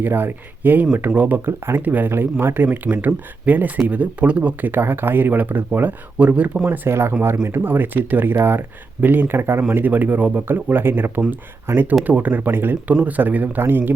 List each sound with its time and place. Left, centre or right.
0.0 s speech: right
6.7 s speech: right